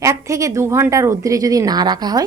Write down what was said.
1 থেকে 2 ঘন্টা রোদ্রে যদি না রাখা হয়।